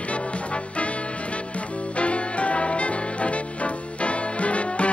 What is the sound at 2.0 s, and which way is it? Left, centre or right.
Music, left.